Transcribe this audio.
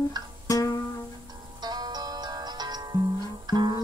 (no speech)